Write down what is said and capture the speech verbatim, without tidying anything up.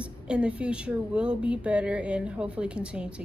In the future will be better and hopefully continue to.